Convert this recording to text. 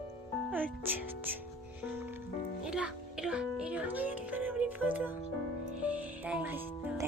옳지, 옳지. 이리 와, 이리 와, 이리 와. 예뻐라, 우리 포도. 딸기.